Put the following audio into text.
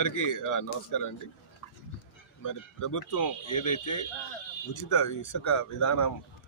అందరికీ నమస్కారం అండి. మరి ప్రభుత్వం ఏదైతే ఉచిత ఇసుక విధానం